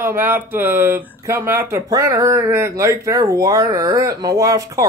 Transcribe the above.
Come out the printer and it leaked everywhere. And my wife's car.